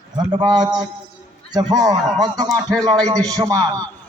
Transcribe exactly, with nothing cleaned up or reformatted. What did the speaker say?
ধন্যবাদ জাফর। মধ্য মাঠে লড়াই দৃশ্যমান।